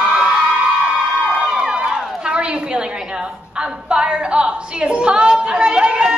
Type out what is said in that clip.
How are you feeling right now? I'm fired up. She is pumped and ready to go.